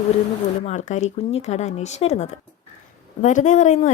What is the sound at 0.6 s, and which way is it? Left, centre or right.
Speech, left.